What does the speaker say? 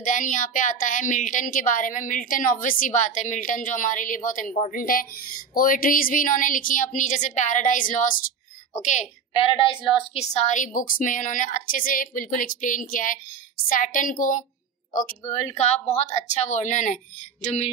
Then यहाँ पे आता है मिल्टन के बारे में। मिल्टन ऑब्वियस सी बात है, मिल्टन जो हमारे लिए बहुत इंपॉर्टेंट है। पोएट्रीज भी इन्होंने लिखी हैं अपनी, जैसे Paradise Lost. Okay, Paradise Lost की सारी बुक्स में उन्होंने अच्छे से बिल्कुल एक्सप्लेन किया है सैटन को। ओके, वर्ल्ड का बहुत अच्छा वर्णन है जो।